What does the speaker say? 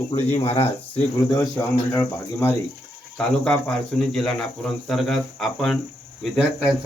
तुकडोजी महाराज श्री गुरुदेव सेवा मंडळ भागीमारी, तालुका पारशिवनी, जिल्हा नागपूर अंतर्गत आपण विद्यार्थ्यांचा.